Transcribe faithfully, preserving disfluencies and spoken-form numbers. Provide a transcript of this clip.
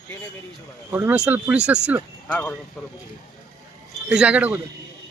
ঘটনাস্থলে পুলিশ এসেছিল? হ্যাঁ, ঘটনাস্থলে পুলিশ। এই জায়গাটা কোথায়?